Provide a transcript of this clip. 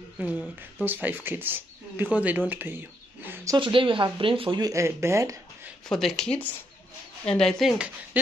Those 5 kids, because they don't pay you. So today we have bring for you a bed for the kids, and I think.